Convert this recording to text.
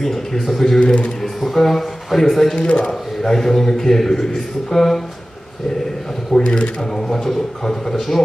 の急速充電器ですとか、あるいは最近では、ライトニングケーブルですとか、あとこういうちょっと変わった形の。